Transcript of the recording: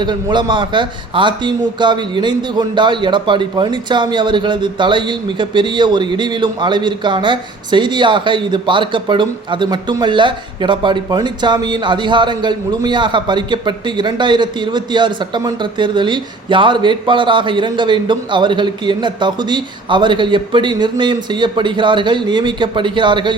மூலமாக அதிமுகவில் இணைந்து கொண்டால் எடப்பாடி பழனிசாமி அவர்களது தலையில் மிகப்பெரிய ஒரு இடிவிழும் அளவிற்கான செய்தியாக இது பார்க்கப்படும். அது மட்டுமல்ல, எடப்பாடி பழனிசாமியின் அதிகாரங்கள் முழுமையாக பறிக்கப்பட்டு 2026 சட்டமன்ற தேர்தலில் யார் வேட்பாளராக இறங்க வேண்டும், அவர்களுக்கு என்ன தகுதி, அவர்கள் எப்படி நிர்ணயம் செய்யப்படுகிறார்கள், நியமிக்கப்படுகிறார்கள்.